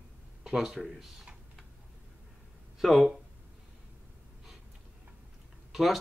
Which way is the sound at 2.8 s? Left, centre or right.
Centre.